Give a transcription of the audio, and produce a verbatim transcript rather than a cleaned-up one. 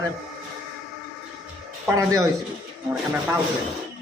পাড়া দেওয়া হয়েছিল, আমার এখানে তাল।